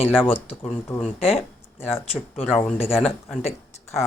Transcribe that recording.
ఇలా ఒత్తుకుంటూ ఉంటే ఇలా చుట్టూ రౌండ్గా అంటే.